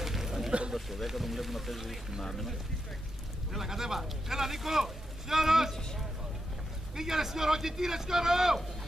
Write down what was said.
Νίκολας στο 10 τον βλέπω να παίζει στην άμυνα. Έλα, κατέβα. Έλα, Νίκο. Σιώρος. Πήγε ρε Σιώρο, όχι ρε Σιώρο.